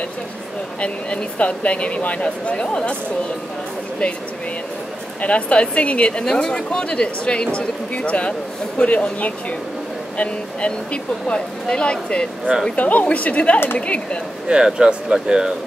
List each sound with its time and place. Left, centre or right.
0.7 s speech: left
5.2 s speech: left
12.7 s speech: left
14.5 s speech: centre